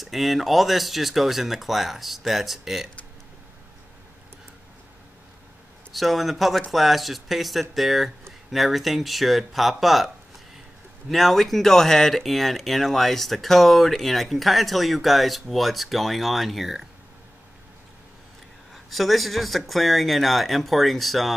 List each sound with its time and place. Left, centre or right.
0.0 s speech: centre
5.9 s speech: centre
18.9 s speech: centre